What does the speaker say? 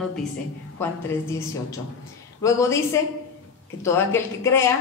Nos dice Juan 3:18. Luego dice que todo aquel que crea